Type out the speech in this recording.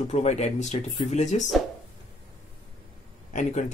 To provide administrative privileges, and you can